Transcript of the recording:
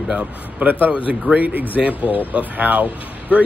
About, but I thought it was a great example of how very